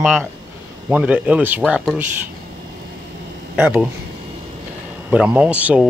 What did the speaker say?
One of the illest rappers ever, but I'm also